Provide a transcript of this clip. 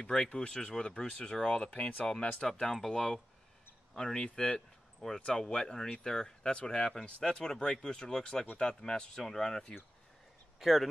Brake boosters where the boosters are all, the paint's all messed up down below underneath it, or it's all wet underneath there. That's what happens. That's what a brake booster looks like without the master cylinder on it, if you care to